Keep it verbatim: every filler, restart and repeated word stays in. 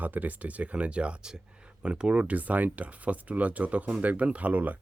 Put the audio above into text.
হাতের স্টিচ এখানে যা আছে, মানে পুরো ডিজাইনটা first to last যতক্ষণ দেখবেন ভালো লাগে।